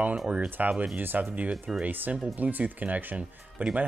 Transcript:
Phone or your tablet. You just have to do it through a simple Bluetooth connection, but you might